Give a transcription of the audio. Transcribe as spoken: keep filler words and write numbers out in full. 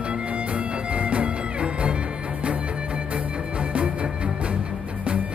(no speech)